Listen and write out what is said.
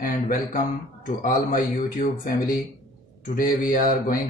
And welcome to all my YouTube family. Today we are going